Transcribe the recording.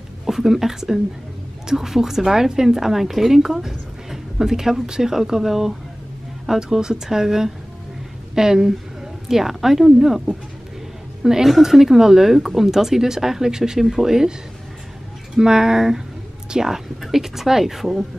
Of ik hem echt een toegevoegde waarde vind aan mijn kledingkast. Want ik heb op zich ook al wel oud roze truien. En ja, I don't know. Aan de ene kant vind ik hem wel leuk, omdat hij dus eigenlijk zo simpel is. Maar ja, ik twijfel.